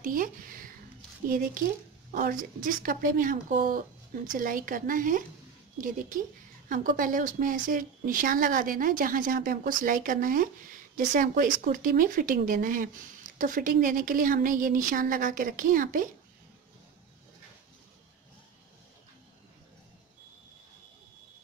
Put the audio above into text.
है। ये देखिए, और जिस कपड़े में हमको सिलाई करना है, ये देखिए, हमको पहले उसमें ऐसे निशान लगा देना है जहाँ जहाँ पे हमको सिलाई करना है। जैसे हमको इस कुर्ती में फिटिंग देना है, तो फिटिंग देने के लिए हमने ये निशान लगा के रखे हैं यहाँ पे।